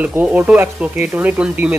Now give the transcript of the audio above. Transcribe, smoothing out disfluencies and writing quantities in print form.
को auto expo के 2020 में।